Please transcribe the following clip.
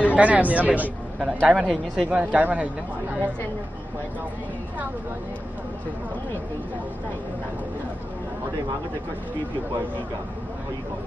Cái này gì nó bị cháy màn hình, xinh quá, cháy màn hình đấy. 我哋買嗰隻機票貴啲㗎，可以講。